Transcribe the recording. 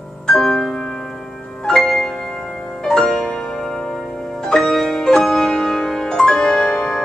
(no speech)